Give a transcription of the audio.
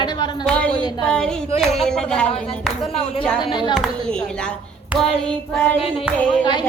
पळी पळी तेल घालून तुटीच्या पोटीला, पळी पळी तेल.